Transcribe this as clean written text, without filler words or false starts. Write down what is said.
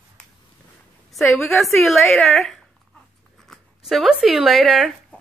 Say, we're gonna see you later. Say, we'll see you later.